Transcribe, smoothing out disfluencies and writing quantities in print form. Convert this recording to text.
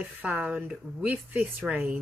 I found with this range.